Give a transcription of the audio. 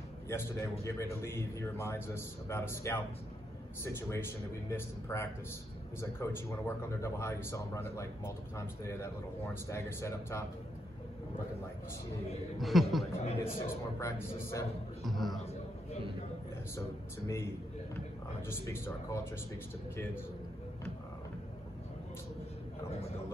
Yesterday, we'll get ready to leave. He reminds us about a scout situation that we missed in practice. He's like, Coach, you want to work on their double high? You saw him run it like multiple times today, that little horn stagger set up top. I'm looking like, gee, like, can we get 6 more practices, 7? Yeah, so to me, it just speaks to our culture, speaks to the kids. And I don't want to go